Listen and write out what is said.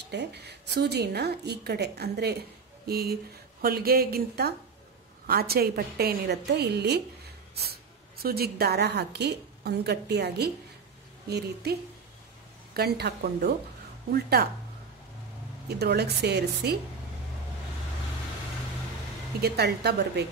ಅಷ್ಟೇ ಸೂಜಿನ ಈ ಕಡೆ ಅಂದರೆ ಈ ಹೊಲಿಗೆಗಿಂತ ಆಚೆ ಈ ಬಟ್ಟೆ ಏನಿರುತ್ತೆ ಇಲ್ಲಿ ಸೂಜಿಗೆ ದಾರ ಹಾಕಿ ಒಂದು ಗಟ್ಟಿಯಾಗಿ ಈ ರೀತಿ ಗಂಟು ಹಾಕ್ಕೊಂಡು ಉಲ್ಟಾ ಇದ್ರೊಳಗೆ ಸೇರಿಸಿ ಹೀಗೆ ತಳ್ತಾ ಬರಬೇಕು.